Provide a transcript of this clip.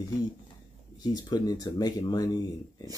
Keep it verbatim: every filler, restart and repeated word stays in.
He he's putting into making money and, and